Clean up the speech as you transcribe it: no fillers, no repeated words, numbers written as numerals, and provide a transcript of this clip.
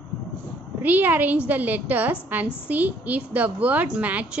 Rearrange the letters and see if the word matches.